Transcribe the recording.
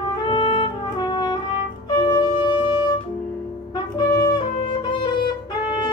(no speech)